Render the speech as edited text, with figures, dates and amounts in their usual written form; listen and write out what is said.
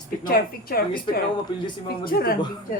Picture, picture, picture. Ang expect na ako mapildi si mama dito ba? Picture, picture.